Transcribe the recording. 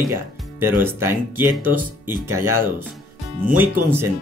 Pero están quietos y callados, muy concentrados.